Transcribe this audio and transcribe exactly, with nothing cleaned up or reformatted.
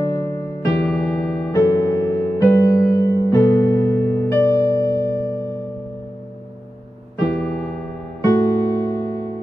(no speech)